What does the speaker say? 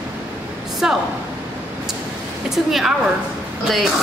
So it took me an hour. They.